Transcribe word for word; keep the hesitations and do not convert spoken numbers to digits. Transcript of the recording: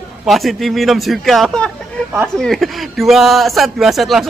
Masih diminum juga. Asli dua set, dua set langsung.